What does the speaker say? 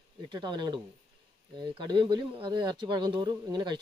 ഇട്ടിട്ട് അവനങ്ങോട്ട് പോകും. കടുവയും പുലിയും അത് ഇറച്ചി പഴകും തോറും ഇങ്ങനെ കഴിച്ചു.